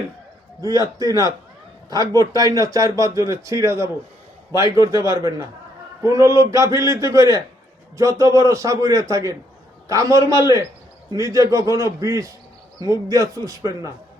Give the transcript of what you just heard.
2 হাত 3 হাত থাকবো, টাইনা 4-5 জনে ছিঁড়ে যাবো, বাই করতে পারবেন না। কোন লোক গাফিলিতে করে যত বড় সাবুরে থাকেন, কামড় মারলে নিজে কখনো বিষ মুখ দিয়ে চুষবেন না।